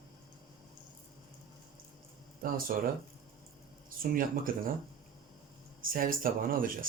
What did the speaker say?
Daha sonra sunum yapmak adına servis tabağına alacağız.